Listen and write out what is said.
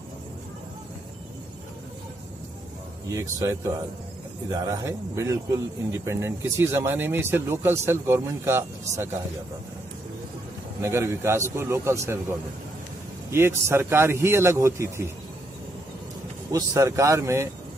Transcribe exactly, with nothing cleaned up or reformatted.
ये एक स्वायत्त इदारा है, बिल्कुल इंडिपेंडेंट। किसी ज़माने में इसे local self government का हिस्सा कहा जाता था, नगर विकास को local self government. ये एक सरकार ही अलग होती थी। उस सरकार में।